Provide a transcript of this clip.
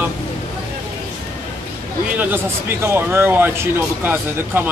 We just speak about World War III now because of the common.